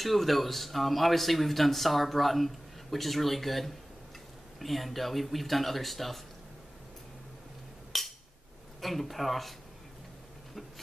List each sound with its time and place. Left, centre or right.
0.0 s speech: centre
7.9 s a sound: centre
8.8 s speech: centre